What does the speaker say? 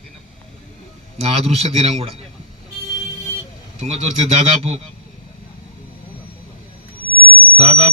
నా అదృష్ట దినం కూడా. తుంగతుర్తి దాదాపు